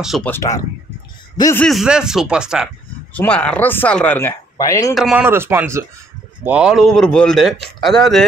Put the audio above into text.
Super star, this is the super star. சும்மா அரசாள்றாருங்க. பயங்கரமான response all over world. அதாவது.